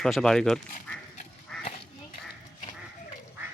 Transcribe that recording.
পাশে বাড়িঘর।